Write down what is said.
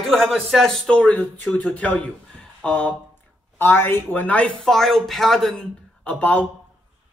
I do have a sad story to tell you. When I filed patent about